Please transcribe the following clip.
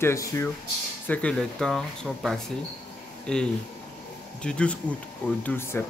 Qui est sûr, c'est que les temps sont passés et du 12 août au 12 septembre.